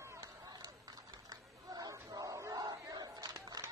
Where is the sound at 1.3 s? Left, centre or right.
Right.